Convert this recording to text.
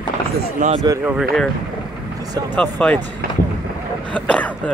This is not good over here. It's a tough fight.